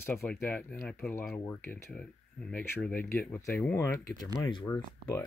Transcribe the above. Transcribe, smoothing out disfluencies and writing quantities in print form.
Stuff like that. And I put a lot of work into it and make sure they get what they want, get their money's worth. But